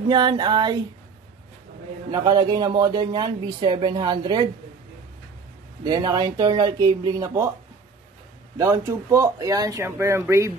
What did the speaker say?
Niyan ay nakalagay na model niyan, B700. Then naka-internal cabling na po. Down tube po. Ayan, syempre yung Brave.